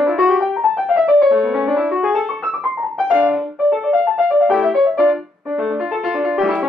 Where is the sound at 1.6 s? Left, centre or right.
Centre.